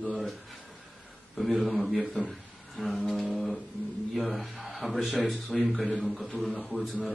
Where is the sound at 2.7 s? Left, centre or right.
Centre.